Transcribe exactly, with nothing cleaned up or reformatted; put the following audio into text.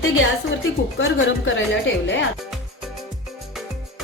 ते गॅसवरती कुकर गरम करायला ठेवलंय.